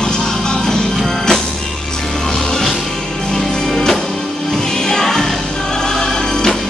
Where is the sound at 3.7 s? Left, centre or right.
Centre.